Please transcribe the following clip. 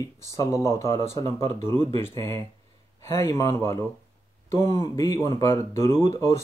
सल्लल्लाहु अलैहि वसल्लम पर दुरूद भेजते हैं। है ईमान वालो, तुम भी उन पर दुरूद और।